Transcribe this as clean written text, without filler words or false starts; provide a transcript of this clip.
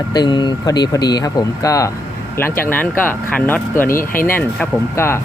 ตึงพอดีพอดีครับผมก็หลังจากนั้นก็ขันน็อตตัวนี้ให้แน่นครับผมก็